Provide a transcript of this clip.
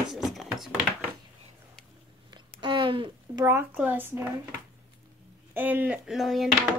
This guy's Brock Lesnar in Million Dollar.